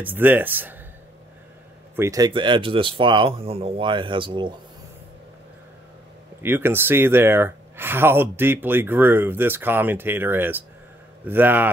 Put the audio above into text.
It's this. If we take the edge of this file, I don't know why it has a little, you can see there how deeply grooved this commutator is.